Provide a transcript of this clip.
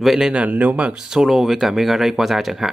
Vậy nên là nếu mà solo với cả Mega Rayquaza chẳng hạn.